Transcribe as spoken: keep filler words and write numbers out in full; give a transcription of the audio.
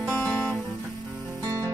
(no speech)